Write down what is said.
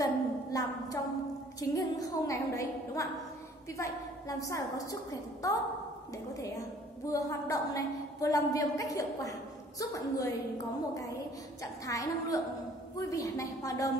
Cần làm trong chính hôm ngày hôm đấy, đúng không ạ? Vì vậy, làm sao để có sức khỏe thật tốt để có thể vừa hoạt động này, vừa làm việc một cách hiệu quả, giúp mọi người có một cái trạng thái năng lượng vui vẻ này, hòa đồng.